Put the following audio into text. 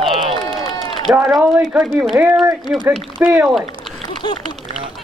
Not only could you hear it, you could feel it.